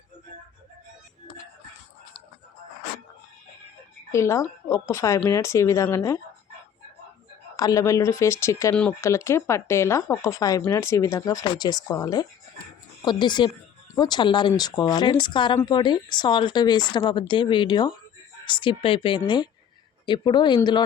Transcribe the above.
ఇలా ఒక 5 మినిట్స్ ఈ విధంగానే అల్లం వెల్లుల్లి పేస్ట్ చికెన్ ముక్కలకి పట్టేలా ఒక 5 మినిట్స్ ఈ విధంగా ఫ్రై చేసుకోవాలి. కొద్దిసేపు చల్లారించుకోవాలి. ఫ్రెండ్స్, కారం పొడి సాల్ట్ వేసిన మధ్య వీడియో స్కిప్ అయిపోయింది. ఇప్పుడు ఇందులో.